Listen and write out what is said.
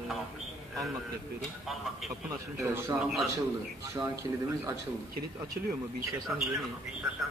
Unlock yapıyorum. Kapının açılmış olması Evet, şu an lazım. açıldı. Şu an kilidimiz açıldı. Kilit açılıyor mu? Bir isterseniz deneyin.